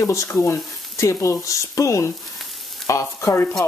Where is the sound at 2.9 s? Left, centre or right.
Left.